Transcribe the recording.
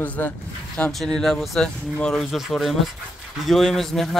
Bizda kamchiliklar bo'lsa, ming bor uzr so'raymiz. Videomiz mehnat.